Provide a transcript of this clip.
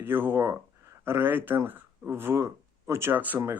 Його рейтинг в очах самих.